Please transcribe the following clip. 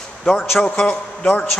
Dark charcoal.